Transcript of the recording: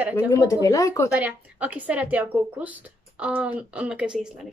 Nyomjatok egy lájkot. Várjál, aki szereti a kókuszt, annak ez ízleni.